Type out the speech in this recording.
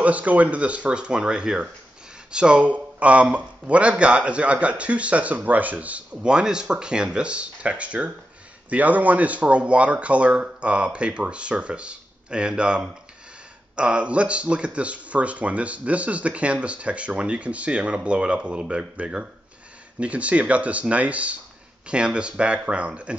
Let's go into this first one right here. So what I've got is I've got two sets of brushes. One is for canvas texture. The other one is for a watercolor paper surface. And let's look at this first one. This is the canvas texture one. You can see, I'm going to blow it up a little bit bigger. And you can see I've got this nice canvas background. And